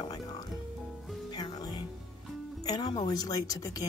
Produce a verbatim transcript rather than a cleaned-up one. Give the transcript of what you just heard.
Going on, apparently. And I'm always late to the game.